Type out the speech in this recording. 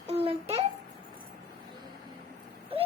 എന്നിട്ട്.